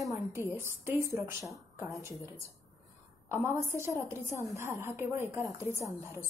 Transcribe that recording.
मांडतीये स्त्री सुरक्षा काळाची गरज. अमावास्येच्या रात्रीचा अंधार हा केवळ एका रात्रीचा अंधार.